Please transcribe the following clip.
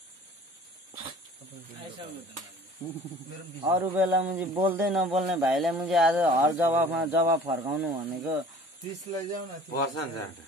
अरू बेला मुजी बोल्दै नबोल्ने भाइलाई मुजी आज हर जवाफमा जवाफ फर्काउनु भनेको। पर्छ नि।